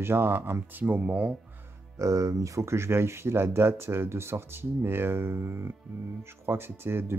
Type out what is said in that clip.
Déjà un petit moment. Il faut que je vérifie la date de sortie, mais je crois que c'était